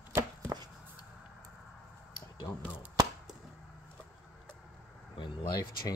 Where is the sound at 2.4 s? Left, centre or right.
Left.